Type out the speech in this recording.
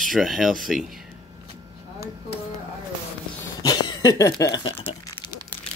Extra healthy. Hardcore eye roll.